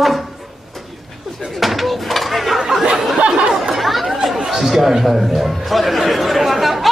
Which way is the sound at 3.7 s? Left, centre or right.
Centre.